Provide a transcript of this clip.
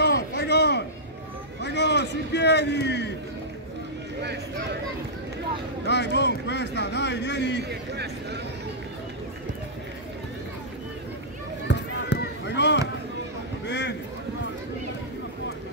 Fai gol! Fai gol, sui piedi! Dai, buon, questa, dai, vieni! Fai gol! Bene!